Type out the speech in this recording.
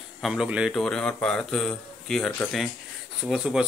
हम लोग लेट हो रहे हैं और पार्थ की हरकतें सुबह सुबह।